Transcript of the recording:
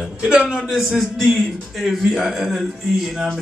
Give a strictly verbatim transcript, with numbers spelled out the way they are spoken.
You don't know this is D A V I L L E, you know what I mean?